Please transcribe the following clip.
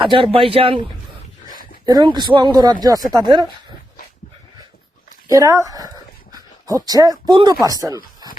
Azerbaijan, এরকম কিছু অঙ্গরাজ্য আছে তাদের। এরা হচ্ছে 15%।